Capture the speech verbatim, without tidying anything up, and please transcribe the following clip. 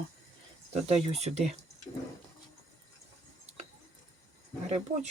Додаю сюди грибочки.